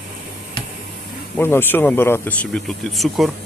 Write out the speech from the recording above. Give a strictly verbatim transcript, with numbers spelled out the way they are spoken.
Можна все набирати собі тут і цукор.